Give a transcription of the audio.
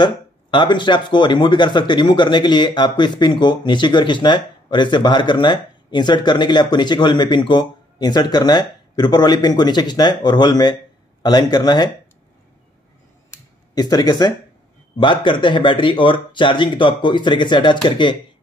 आप इन स्ट्रैप्स को रिमूव भी कर सकते हो। रिमूव करने के लिए आपको इस पिन को नीचे की ओर खींचना है और इसे बाहर करना है। इंसर्ट करने के लिए आपको नीचे के होल में पिन को इंसर्ट करना है, फिर ऊपर वाली पिन को नीचे खींचना है और होल में अलाइन करना है इस तरीके से। बात करते हैं बैटरी और चार्जिंग की, तो आपको इस तरीके से अटैच करके।